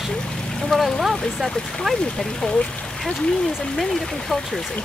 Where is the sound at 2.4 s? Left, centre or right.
Centre.